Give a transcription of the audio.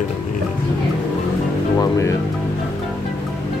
Rame ya.